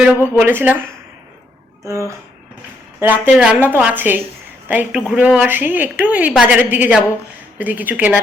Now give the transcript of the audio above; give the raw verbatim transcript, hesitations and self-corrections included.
বেরোবো বলেছিলাম, তো রাতের রান্না তো আছেই, তাই একটু ঘুরেও আসি, একটু এই বাজারের দিকে যাব যদি কিছু কেনার।